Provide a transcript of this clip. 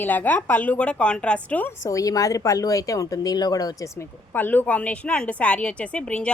ఇలాగా పళ్ళు కూడా కాంట్రాస్ట్. సో ఈ మాదిరి పళ్ళు అయితే ఉంటుంది. దీనిలో కూడా వచ్చేసి మీకు పళ్ళు కాంబినేషన్ అండ్ శారీ వచ్చేసి బ్రింజాల్.